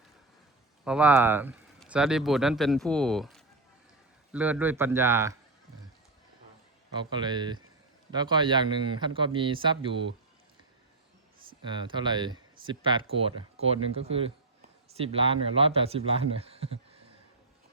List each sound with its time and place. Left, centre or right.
0.9 s a man's voice: centre
6.9 s a man's voice: centre
11.6 s speech: centre